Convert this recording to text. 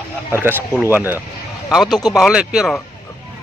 Harga 10-an ya. Aku tuku Pak Oleh piro?